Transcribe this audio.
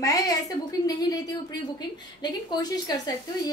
मैं ऐसे बुकिंग नहीं लेती हूँ, प्री बुकिंग, लेकिन कोशिश कर सकती हूँ। ये।